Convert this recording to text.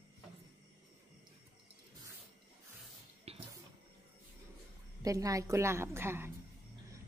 เป็นลายกุหลาบค่ะ